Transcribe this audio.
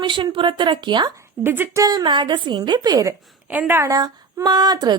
Mission പുറത്തിറക്കിയ digital മാഗസീന്റെ പേര് എന്താണ്? മാതൃക.